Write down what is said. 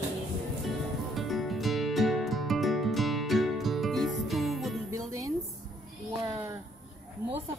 These two wooden buildings were most of